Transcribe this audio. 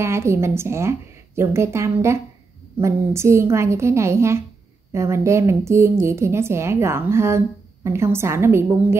Thì mình sẽ dùng cây tăm đó, mình xiên qua như thế này ha. Rồi mình đem mình chiên vậy thì nó sẽ gọn hơn, mình không sợ nó bị bung ra.